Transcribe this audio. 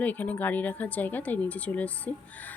এখানে গাড়ি রাখার জায়গা, তাই নিচে চলে এসেছি।